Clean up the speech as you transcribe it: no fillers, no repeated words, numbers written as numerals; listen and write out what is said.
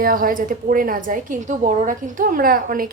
দেওয়া হয় যাতে পড়ে না যায়, কিন্তু বড়রা কিন্তু আমরা অনেক।